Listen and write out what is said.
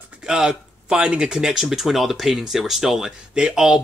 finding a connection between all the paintings that were stolen. They all